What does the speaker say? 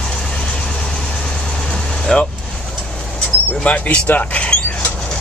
Well, we might be stuck.